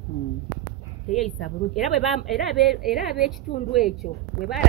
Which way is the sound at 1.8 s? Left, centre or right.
Centre.